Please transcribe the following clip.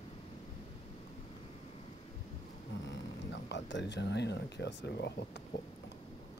なんか当たりじゃないような気がするが、ほっとこう。